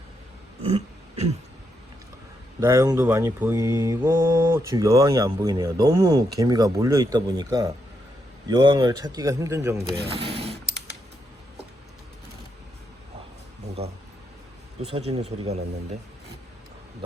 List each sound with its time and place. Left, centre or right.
2.6 s mantra: centre
10.1 s speech: right
13.8 s a sound: right
14.8 s speech: right